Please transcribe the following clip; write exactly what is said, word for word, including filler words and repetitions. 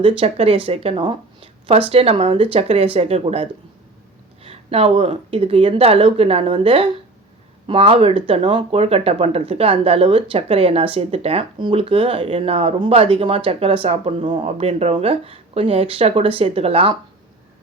வந்து சர்க்கரையை சேர்க்கணும். ஃபஸ்ட்டே நம்ம வந்து சர்க்கரையை சேர்க்கக்கூடாது. நான் இதுக்கு எந்த அளவுக்கு நான் வந்து மாவு எடுத்தனோ கொழுக்கட்டை பண்ணுறதுக்கு அந்த அளவு சர்க்கரையை நான் சேர்த்துட்டேன். உங்களுக்கு நான் ரொம்ப அதிகமாக சர்க்கரை சாப்பிட்ணும் அப்படின்றவங்க கொஞ்சம் எக்ஸ்ட்ரா கூட சேர்த்துக்கலாம்.